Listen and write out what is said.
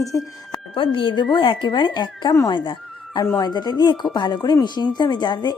তারপর দিয়ে দেবো একেবারে 1 কাপ ময়দা। আর ময়দাটা দিয়ে খুব ভালো করে মিশিয়ে নিতে হবে যাতে।